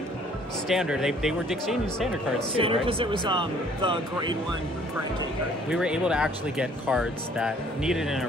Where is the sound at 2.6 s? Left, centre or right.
Centre.